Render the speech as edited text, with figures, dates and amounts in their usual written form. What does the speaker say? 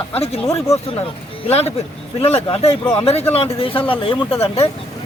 అని నూరి పోస్తున్నారు ఇలాంటి పిల్లలకు. అంటే ఇప్పుడు అమెరికా లాంటి దేశాలలో ఏముంటుందంటే